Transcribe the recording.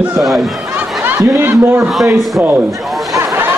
Side. You need more face, Colin.